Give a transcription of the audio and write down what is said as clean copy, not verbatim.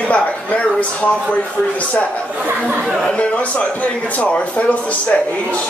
Back, Mary was halfway through the set, and then I started playing guitar. I fell off the stage.